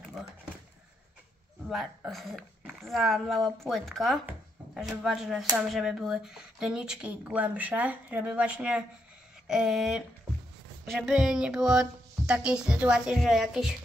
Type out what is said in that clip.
Bo za mała płytka. Także ważne są, żeby były doniczki głębsze, żeby właśnie, żeby nie było takiej sytuacji, że jakieś.